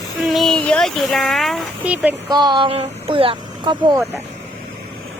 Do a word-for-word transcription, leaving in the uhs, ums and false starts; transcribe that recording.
มีเยอะอยู่นะ ที่เป็นกองเปลือกข้าวโพดอะ